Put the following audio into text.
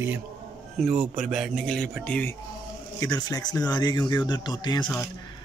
वो ऊपर बैठने के लिए फटी हुई। इधर फ्लैक्स लगा दिया क्योंकि उधर तोते हैं साथ।